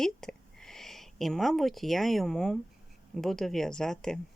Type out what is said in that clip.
І, мабуть, я йому буду в'язати.